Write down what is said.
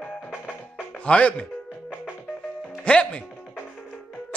Help me. Help me.